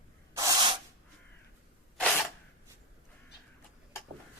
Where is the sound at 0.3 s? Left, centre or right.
Centre.